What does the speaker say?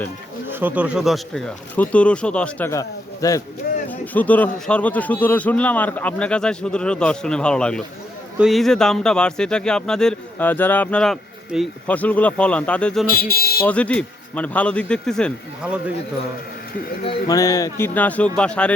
1710 টাকা। 1710 টাকা। যাই হোক, 17, সর্বোচ্চ 17 শুনলাম, আর আপনার কাছে 1710 শুনে ভালো লাগলো। তো এই যে দামটা বাড়ছে, এটা কি আপনাদের যারা আপনারা এই ফসলগুলো ফলান তাদের জন্য কি পজিটিভ, মানে ভালো দিক দেখতেছেন? ভালো দেখি তো। মানে কীটনাশক বা সারের।